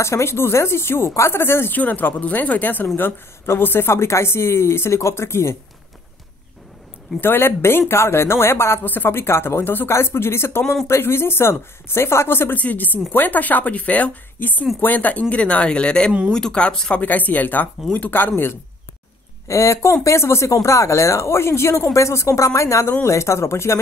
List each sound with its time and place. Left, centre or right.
0.0 s a woman's voice: left
1.8 s a woman's voice: left
7.2 s a woman's voice: left
8.8 s a woman's voice: left
12.5 s speech: left
17.0 s speech: left
19.4 s speech: left
20.6 s a woman's voice: left
21.9 s a woman's voice: left